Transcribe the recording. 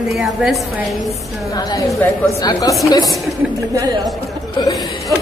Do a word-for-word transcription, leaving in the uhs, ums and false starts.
They are best friends. So. It's like cosmetics.